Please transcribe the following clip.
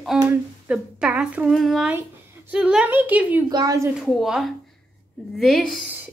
On the bathroom light. So let me give you guys a tour. This